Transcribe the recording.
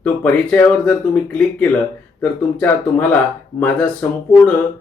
तो परिचयावर जर तुम्ही क्लिक केलं तर तुम्हाला माझा संपूर्ण.